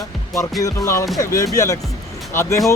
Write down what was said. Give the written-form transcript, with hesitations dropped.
Work ചെയ്തിട്ടുള്ള ആളാണ് baby Alex. അദ്ദേഹവും.